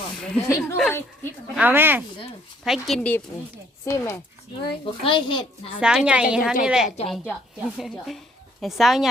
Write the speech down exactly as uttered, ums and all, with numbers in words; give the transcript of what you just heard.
เอาแม่ ให้กินดิบนี่ซิแม่ บ่เคยเห็ดนะ สาวใหญ่เฮานี่แหละ เจาะเจาะเจาะเจาะ ให้สาวใหญ่